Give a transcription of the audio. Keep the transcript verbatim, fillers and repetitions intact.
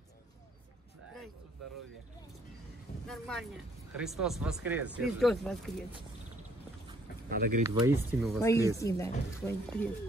Дай Бог здоровья. Нормально. Христос воскрес! Христос воскрес. Надо говорить, воистину воскрес. Воистину воскрес.